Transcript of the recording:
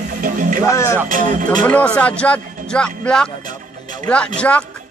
Black Jack. You know, sir, Jack Black, Black Jack.